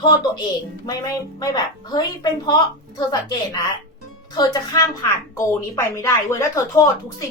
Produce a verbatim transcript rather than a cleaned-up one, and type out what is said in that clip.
โทษตัวเองไม่ไม่ไม่แบบ เฮ้ยเป็นเพราะเธอสังเกตนะ เธอจะข้ามผ่าน goal นี้ไปไม่ได้เว้ยถ้าเธอโทษทุกสิ่ง